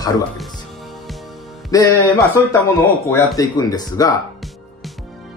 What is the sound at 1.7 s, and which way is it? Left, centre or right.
Speech, centre.